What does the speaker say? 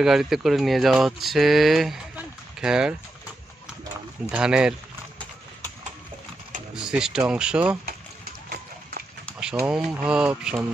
গাড়িতে করে নিয়ে যাওয়া হচ্ছে খ্যাড়, ধানের সৃষ্ট অংশ। অসম্ভব সুন্দর।